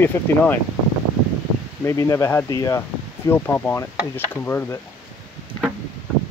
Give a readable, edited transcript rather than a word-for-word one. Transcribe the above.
A 59. Maybe never had the fuel pump on it. They just converted it.